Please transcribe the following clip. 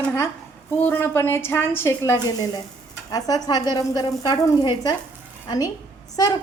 हा पूर्णपणे छान शेकला गेलेला आहे. असाच हा गरम गरम काढून घ्यायचा आणि सर्व.